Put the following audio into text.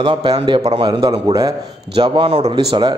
தான் pan India படமாக இருந்தாலும் கூட ஜவானோட ரிலீஸால்.